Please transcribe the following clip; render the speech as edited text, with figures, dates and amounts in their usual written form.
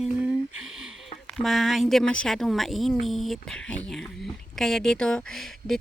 Hindi masyadong mainit. Ayan. Kaya dito.